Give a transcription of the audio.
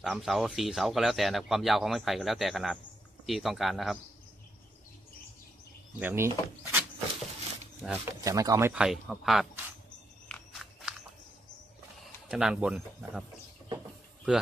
3 เสา4 เสาก็แล้วแต่นะความยาวของไม้ไผ่ก็แล้วแต่ขนาดที่ต้องการนะครับ แบบนี้ นะครับจากนั้นก็เอาไม้ไผ่มาพาด ด้านบนนะครับ เพื่อ